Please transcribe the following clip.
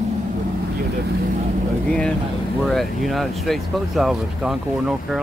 Again, we're at United States Post Office, Concord, North Carolina.